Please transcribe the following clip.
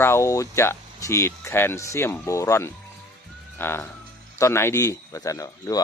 เราจะฉีดแคลเซียมโบรอน ตอนไหนดีว่าซั่นเนาะหรือว่า